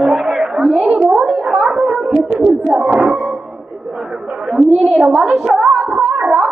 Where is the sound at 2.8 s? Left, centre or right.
Centre.